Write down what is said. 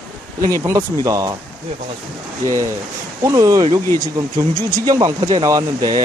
선생님 반갑습니다. 네, 반갑습니다. 예, 오늘 여기 지금 경주 직영방파제에 나왔는데.